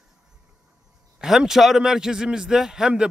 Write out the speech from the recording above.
Hem çağrı merkezimizde hem de